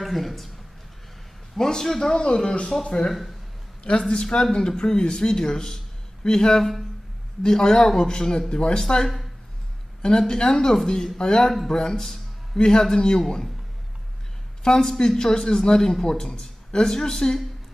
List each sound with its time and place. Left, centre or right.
0.0 s a man's voice: centre
1.6 s a man's voice: centre
2.0 s speech: left
4.1 s speech: left
11.4 s a man's voice: centre
11.7 s speech: left
14.6 s speech: centre